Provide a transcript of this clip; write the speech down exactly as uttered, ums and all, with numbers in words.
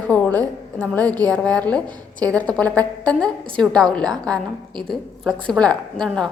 Hall നമ്മൾ gear വയറിൽ ചെയ്തെടുത്ത പോലെ പെട്ടെന്ന് സ്യൂട്ടാവില്ല, കാരണം ഇത് ഫ്ലെക്സിബിളാണ്. ഇതുണ്ടോ?